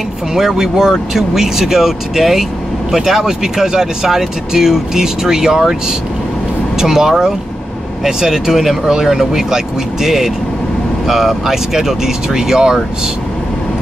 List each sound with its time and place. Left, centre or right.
0.3 s speech: centre